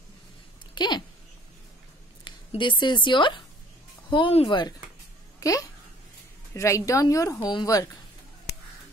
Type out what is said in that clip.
Okay. This is your homework. Okay. Write down your homework.